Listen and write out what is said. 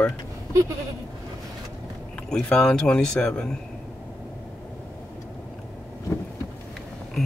We found 27.